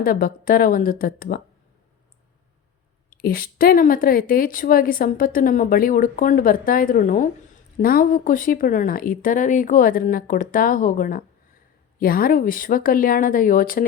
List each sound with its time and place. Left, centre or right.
0.0 s a woman's voice: left
3.1 s a woman's voice: left